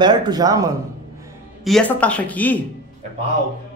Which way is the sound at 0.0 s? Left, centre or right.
Centre.